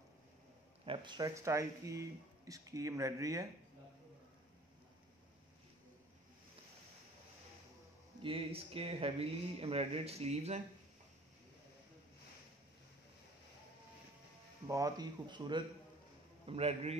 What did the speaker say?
Abstract style की इसकी embroidery है। ये इसके heavily embroidered sleeves हैं, बहुत ही खूबसूरत एम्ब्रॉयडरी।